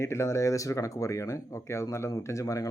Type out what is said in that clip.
നല്ല ഏകദേശം ഒരു കണക്ക് പറയുകയാണ്. ഓക്കെ, അത് നല്ല 105 മരങ്ങൾ.